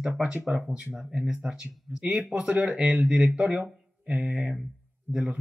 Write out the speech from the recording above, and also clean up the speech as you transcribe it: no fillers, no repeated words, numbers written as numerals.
Apache para funcionar en este archivo. Y posterior el directorio de los